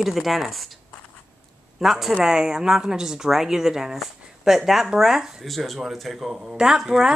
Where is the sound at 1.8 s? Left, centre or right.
Centre.